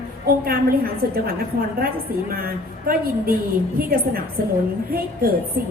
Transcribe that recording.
องค์การบริหารส่วนจังหวัดนครราชสีมา ก็ยินดีที่จะสนับสนุนให้เกิดสิ่ง